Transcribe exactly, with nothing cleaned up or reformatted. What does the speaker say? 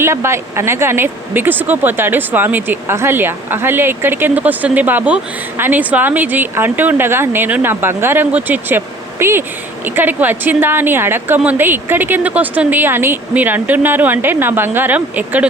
అబ్బాయి అనగానే బిగుసుకుపోతాడు స్వామీజీ. అహల్య అహల్య ఇక్కడికి ఎందుకు వస్తుంది బాబు అని స్వామీజీ అంటూ ఉండగా, నేను నా బంగారం గురించి చెప్పి ఇక్కడికి వచ్చిందా అని అడక్కముందే ఇక్కడికి ఎందుకు వస్తుంది అని మీరు అంటున్నారు అంటే నా బంగారం ఎక్కడ?